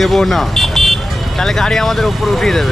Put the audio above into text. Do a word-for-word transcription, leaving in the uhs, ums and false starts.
দেবো না, তাহলে গাড়ি আমাদের উপর উঠিয়ে দেবে।